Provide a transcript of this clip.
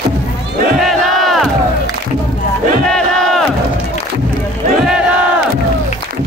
上田！上田！上田！